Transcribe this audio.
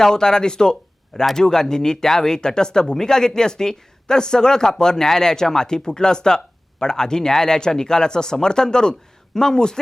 होताना दिसतो. राजीव गांधींनी त्यावेळी तटस्थ भूमिका घेतली असती तर सगळं खापर न्यायालयाच्या माथी फुटलं असतं. पण आधी न्यायालयाच्या निकालाचं समर्थन करून मग मुस्लिम